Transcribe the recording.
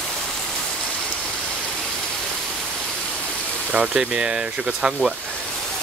然后这面是个餐馆。